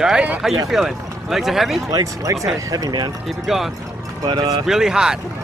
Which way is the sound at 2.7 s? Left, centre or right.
Right.